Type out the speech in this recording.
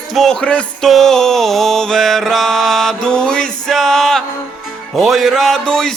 Христове, радуйся, ой, радуйся.